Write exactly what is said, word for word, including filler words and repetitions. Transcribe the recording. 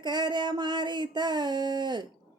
कर्या मारीत.